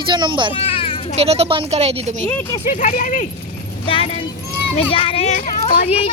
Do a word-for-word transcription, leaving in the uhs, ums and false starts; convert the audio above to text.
બીજો નંબર પેલો તો બંધ કરાવી દીધો મેં. गार्डन में जा रहे हैं और ये।